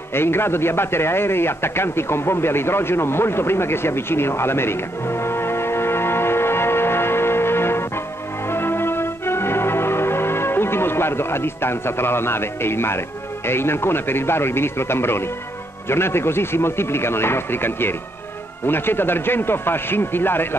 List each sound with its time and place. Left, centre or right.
0.1 s a man's voice: left
8.5 s music: left
13.5 s speech: left